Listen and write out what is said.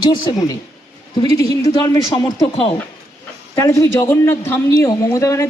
জোরসে বলে, তুমি যদি হিন্দু ধর্মের সমর্থক হও তাহলে তুমি জগন্নাথ ধাম নিয়েও মমতা ব্যানার্জি।